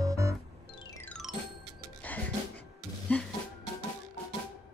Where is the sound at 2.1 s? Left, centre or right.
Centre.